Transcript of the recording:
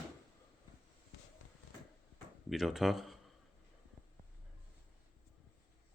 Bir otaq.